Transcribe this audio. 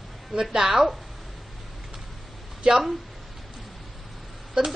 Nghịch đảo chấm tính.